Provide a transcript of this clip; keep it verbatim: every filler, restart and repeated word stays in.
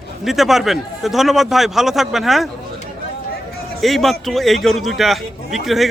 নিতে পারবেন। তো ধন্যবাদ ভাই, ভালো থাকবেন। হ্যাঁ, এইমাত্র এই গরু দুইটা বিক্রি হয়ে।